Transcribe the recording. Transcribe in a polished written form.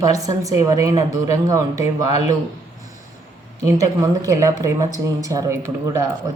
Persons ఎవరైనా దూరంగా ఉంటే వాళ్ళు ఇంతకు ముందుకు ఎలా ప్రేమ చూపించారో ఇప్పుడు కూడా.